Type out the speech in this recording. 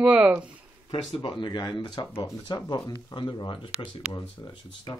Woof. Press the button again, the top button on the right, just press it once, so that should stop.